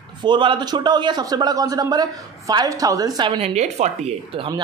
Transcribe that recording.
4 वाला तो छोटा हो गया, सबसे बड़ा कौन सा नंबर है? 5748। तो हम।